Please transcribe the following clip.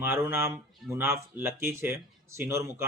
મારું નામ મુનાફ લકી છે. શિનોર મુકામ.